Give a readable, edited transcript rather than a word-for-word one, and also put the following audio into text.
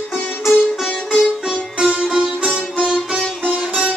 (no speech)